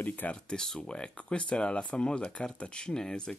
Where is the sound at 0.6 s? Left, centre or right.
Centre.